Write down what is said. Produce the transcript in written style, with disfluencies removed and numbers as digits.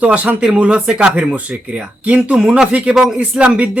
অশান্তির মূল হচ্ছে কাফের মুশরিকরা। কিন্তু মুনাফিক এবং ইসলাম বিদ্বেষী।